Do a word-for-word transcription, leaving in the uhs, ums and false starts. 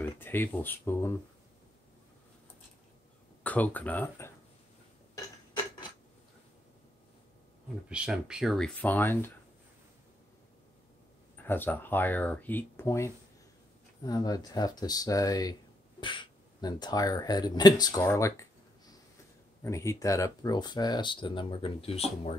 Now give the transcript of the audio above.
A tablespoon coconut, one hundred percent pure refined, has a higher heat point, and I'd have to say an entire head of minced garlic. We're gonna heat that up real fast, and then we're gonna do some more.